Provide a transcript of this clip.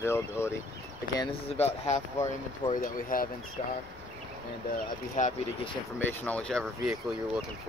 Availability. Again, this is about half of our inventory that we have in stock, and I'd be happy to get you information on whichever vehicle you're looking for.